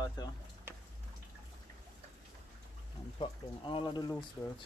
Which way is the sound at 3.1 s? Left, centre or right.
Centre.